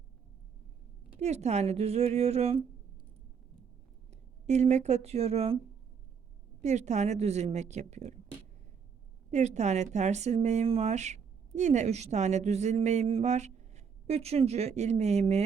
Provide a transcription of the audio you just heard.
Bir tane düz örüyorum. İlmek atıyorum. Bir tane düz ilmek yapıyorum. Bir tane ters ilmeğim var. Yine 3 tane düz ilmeğim var. Üçüncü ilmeğimi